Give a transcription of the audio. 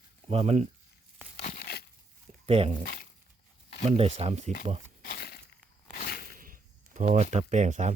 ว่ามันแป้งมันได้ 30 บ่ เพราะว่าถ้าแป้ง